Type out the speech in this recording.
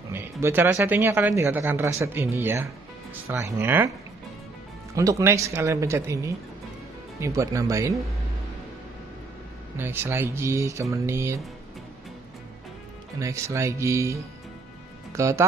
Nih, buat cara settingnya kalian tinggal tekan reset ini ya. Setelahnya untuk next kalian pencet ini. Ini buat nambahin. Next lagi ke menit. Next lagi ke.